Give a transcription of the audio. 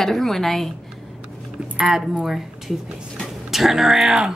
Better when I add more toothpaste. Turn around.